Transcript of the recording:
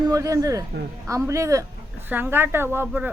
ಮುದಿಂದ್ರಿ ಅಂಬ್ಲಿಗೆ ಸಂಗಾಟ ಒಬ್ರು.